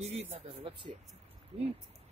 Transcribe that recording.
Не видно даже вообще.